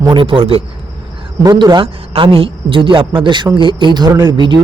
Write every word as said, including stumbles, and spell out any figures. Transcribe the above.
মনে পড়বে। বন্ধুরা, আমি যদি আপনাদের সঙ্গে এই ধরনের ভিডিও।